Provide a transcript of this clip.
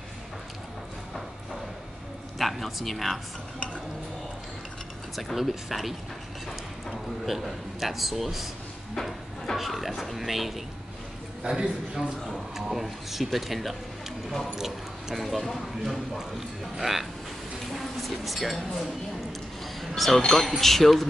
That melts in your mouth. It's like a little bit fatty, but that sauce, shit, that's amazing. Oh, super tender. Oh my god. Alright, let's give this a go. So we've got the chilled